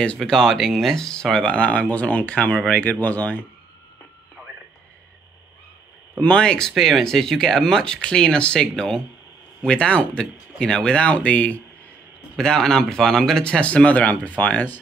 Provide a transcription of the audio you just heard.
Is regarding this. Sorry about that, I wasn't on camera very good, was I? But my experience is you get a much cleaner signal without the, you know, without an amplifier. And I'm going to test some other amplifiers.